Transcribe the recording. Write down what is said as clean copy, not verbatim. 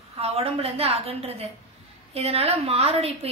உடம்புல இருந்து அகன்றது. இதனால மாரடைப்பு.